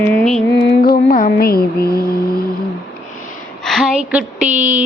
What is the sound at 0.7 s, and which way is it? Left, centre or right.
Music, left.